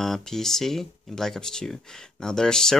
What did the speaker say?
PC in Black Ops 2. Now there's